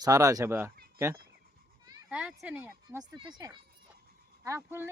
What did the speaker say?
સારા છે બધા કે? સારા જ છે ને યાર, મસ્ત તો છે. આ ફૂલ.